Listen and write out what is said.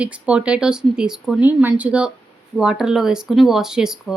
6 పొటాటోస్ని తీసుకొని మంచిగా వాటర్లో వేసుకొని వాష్ చేసుకోవాలి.